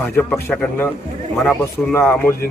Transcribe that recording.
भाजप पक्षाकडनं मनापासून अमोलजी.